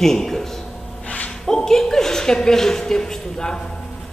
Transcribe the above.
Quincas. O Quincas diz que é perda de tempo estudar.